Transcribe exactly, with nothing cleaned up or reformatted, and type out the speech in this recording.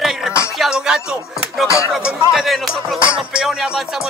Rey, refugiado gato. No compro con ustedes, nosotros somos peones, avanzamos.